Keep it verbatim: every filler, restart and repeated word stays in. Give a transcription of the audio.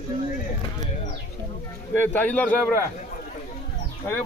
ಏ ತಹಶೀಲ್ದಾರ್ ಸಾಹೇಬ್ರೆ.